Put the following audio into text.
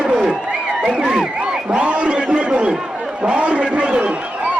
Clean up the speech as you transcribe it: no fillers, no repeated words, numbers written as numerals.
தம்பி, மாடு வெற்றி பெற்றது, மாடு வெற்றி பெற்றது.